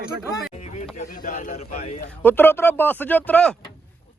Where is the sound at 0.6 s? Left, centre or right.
Left.